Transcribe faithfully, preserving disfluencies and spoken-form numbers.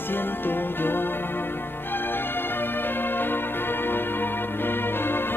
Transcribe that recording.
Siento yo.